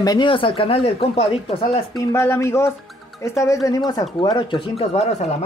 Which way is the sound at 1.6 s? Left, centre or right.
Centre.